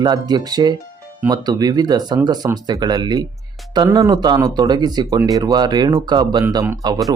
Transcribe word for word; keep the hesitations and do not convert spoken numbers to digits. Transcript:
ಜಿಲ್ಲಾಧ್ಯಕ್ಷೆ ಮತ್ತು ವಿವಿಧ ಸಂಘ ಸಂಸ್ಥೆಗಳಲ್ಲಿ ತನ್ನನ್ನು ತಾನು ತೊಡಗಿಸಿಕೊಂಡಿರುವ ರೇಣುಕಾ ಬಂದಂ ಅವರು.